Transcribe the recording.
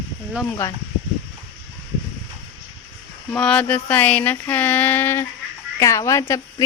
ร่มก่อน มอเตอร์ไซค์นะคะ กะว่าจะเป